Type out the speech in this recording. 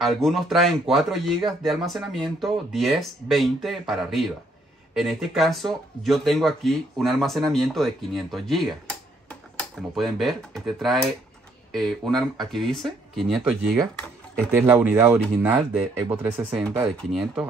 Algunos traen 4 GB de almacenamiento, 10, 20 para arriba. En este caso, yo tengo aquí un almacenamiento de 500 GB. Como pueden ver, este trae aquí dice 500 GB. Esta es la unidad original de Xbox 360 de 500.